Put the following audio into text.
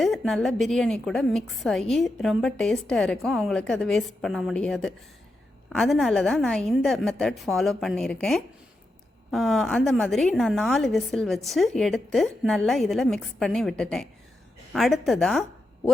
நல்லா பிரியாணி கூட மிக்ஸ் ஆகி ரொம்ப டேஸ்ட்டாக இருக்கும். அவங்களுக்கு அது வேஸ்ட் பண்ண முடியாது. அதனால தான் நான் இந்த மெத்தட் ஃபாலோ பண்ணியிருக்கேன். அந்த மாதிரி நான் 4 விசில் வச்சு எடுத்து நல்லா இதில் மிக்ஸ் பண்ணி விட்டுட்டேன். அடுத்ததாக